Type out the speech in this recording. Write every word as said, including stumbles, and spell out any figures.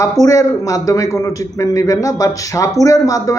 সাপুরের মাধ্যমে কোনো ট্রিটমেন্ট নেবেন না, বাট সাপুরের মাধ্যমে।